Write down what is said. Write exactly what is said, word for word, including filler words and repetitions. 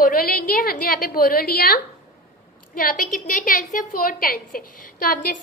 बोरो लेंगे। हमने यहाँ पे बोरो लिया। यहाँ पे कितने टेंस है? फोर टेंस है, तो हमने।